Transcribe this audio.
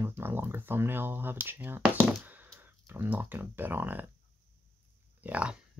With my longer thumbnail, I'll have a chance, but I'm not gonna bet on it. Yeah.